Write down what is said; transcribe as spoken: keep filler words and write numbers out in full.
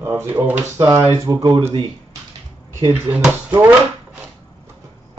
Obviously, oversized will go to the kids in the store.